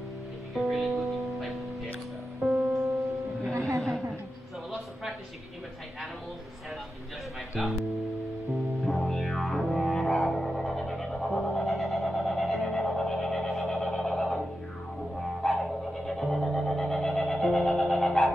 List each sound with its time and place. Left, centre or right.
0.6 s music: centre
3.5 s a sound: right
7.6 s speech: centre
8.8 s music: centre